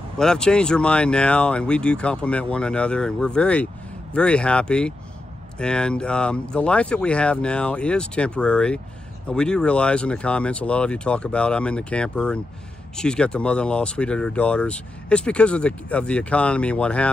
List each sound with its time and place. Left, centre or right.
0.2 s speech: centre